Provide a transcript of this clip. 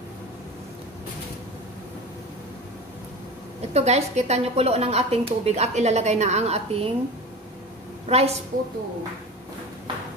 Ito guys, kita nyo kulo ng ating tubig at ilalagay na ang ating rice puto.